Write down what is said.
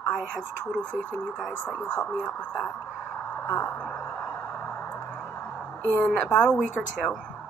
I have total faith in you guys that you'll help me out with that. In about a week or two,